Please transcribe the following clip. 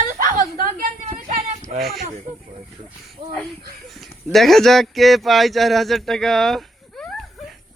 দেখা যাক কে পায় 4000 টাকা।